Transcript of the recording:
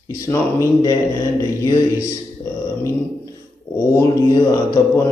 It's not mean that the year is I mean old year ataupun.